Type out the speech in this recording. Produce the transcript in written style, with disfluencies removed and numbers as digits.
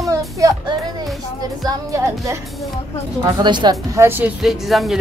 Fiyatları değiştir, zam geldi. Arkadaşlar her şey sürekli zam geliyor.